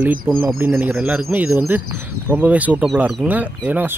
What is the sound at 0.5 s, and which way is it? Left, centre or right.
Speech, right.